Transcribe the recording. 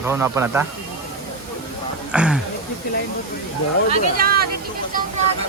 भाऊ आपण आता.